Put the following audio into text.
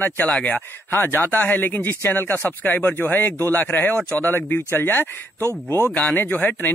चला गया। हाँ जाता है, लेकिन जिस चैनल का सब्सक्राइबर जो है 1-2 लाख रहे और 14 लाख व्यू चल जाए तो वो गाने जो है ट्रेंड।